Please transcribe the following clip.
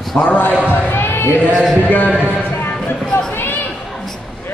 All right, it has begun.